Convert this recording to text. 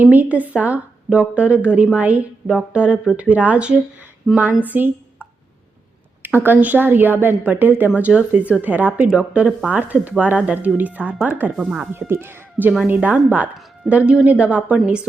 નિમિત Shah, doctor ગરિમાઈ, doctor Prithviraj, માનસી, આકાંક્ષા, રિયાબેન પટેલ તેમજ physiotherapy doctor Parth દ્વારા દર્દીઓની સારવાર કરવામાં આવી હતી, જેમાં નિદાન બાદ દર્દીઓને દવા પણ નિઃશુલ્ક.